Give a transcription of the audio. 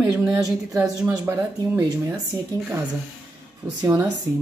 Mesmo, né? A gente traz os mais baratinhos mesmo. É assim aqui em casa. Funciona assim.